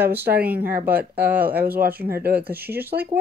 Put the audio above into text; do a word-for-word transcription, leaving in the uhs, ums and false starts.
I was studying her, but uh, I was watching her do it because she just like.